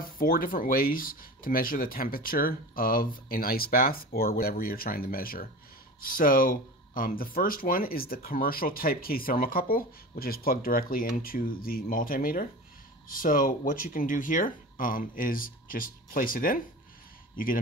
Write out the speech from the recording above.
Four different ways to measure the temperature of an ice bath or whatever you're trying to measure. So the first one is the commercial type K thermocouple, which is plugged directly into the multimeter. So what you can do here is just place it in. You get a